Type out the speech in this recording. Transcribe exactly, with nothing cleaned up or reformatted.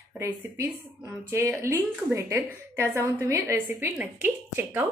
रेसिपीजचे link भेटेल, त्या जाऊन तुम्ही रेसिपी नक्की चेकआउट.